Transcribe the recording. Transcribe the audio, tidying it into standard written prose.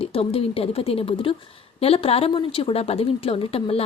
తొమ్మిది ఇంటి అధిపతి అయిన బుధుడు నెల ప్రారంభం నుంచి కూడా 10వ ఇంట్లో ఉండటం వల్ల.